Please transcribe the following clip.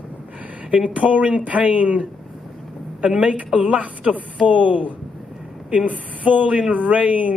In pouring pain, and make laughter fall in falling rain.